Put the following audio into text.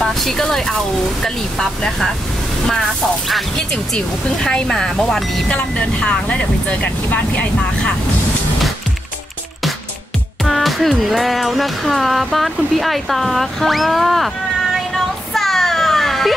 ชีก็เลยเอากะหรี่ปั๊บนะคะ มา2อันพี่จิ๋วจิ๋วเพิ่งให้มาเมื่อวานนี้กำลังเดินทางแล้วเดี๋ยวไปเจอกันที่บ้านพี่ไอตาค่ะ มาถึงแล้วนะคะ บ้านคุณพี่ไอตาค่ะ น้องสาว พี่